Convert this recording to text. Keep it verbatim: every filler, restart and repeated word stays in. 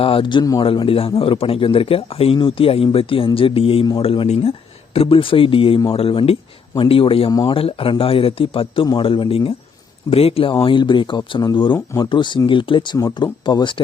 Arjun model வண்டி தாங்க விற்பனைக்கு வந்திருக்கு. ஐநூற்றி ஐம்பத்தி அஞ்சு டிஐ மாடல் வண்டிங்க. Triple five DI model வண்டி. வண்டியுடைய மாடல் ரெண்டாயிரத்தி பத்து மாடல் வண்டிங்க. பிரேக்கில் oil break option வந்து வரும் மற்றும் சிங்கிள் கிளச் மற்றும் பவர்.